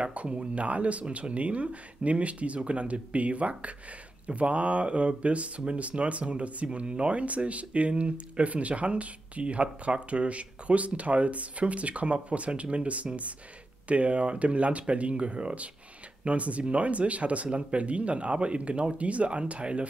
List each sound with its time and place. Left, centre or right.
0.0 s speech: right